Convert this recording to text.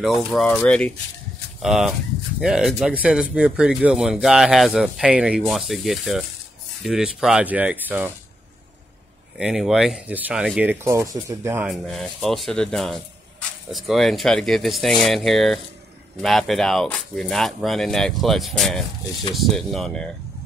Over already. Yeah, like I said, this will be a pretty good one. Guy has a painter he wants to get to do this project. So anyway, just trying to get it closer to done, man. Closer to done. Let's go ahead and try to get this thing in here, map it out. We're not running that clutch fan. It's just sitting on there.